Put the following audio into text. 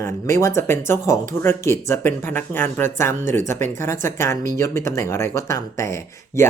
ไม่ว่าจะเป็นเจ้าของธุรกิจจะเป็นพนักงานประจำหรือจะเป็นข้าราชการมียศมีตำแหน่งอะไรก็ตามแต่อย่า